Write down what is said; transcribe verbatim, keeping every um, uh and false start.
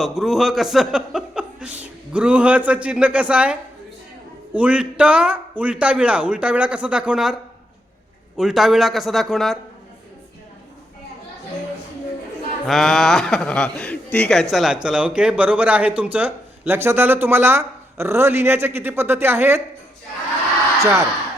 गृह कसं? गृहचं चिन्ह कसं आहे? उलटा, उलटा विळा. उलटा विळा कसा दाखवणार? उलटा विळा कसा दाखवणार? हा, ठीक आहे, चला चला, ओके, बरोबर आहे तुमचं. लक्षात आलं तुम्हाला? र लिहिण्याच्या किती पद्धती आहेत? चार.